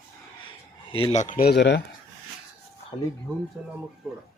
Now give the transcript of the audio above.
हे लाकडं जरा खाली घेऊन चला, मग तोडा.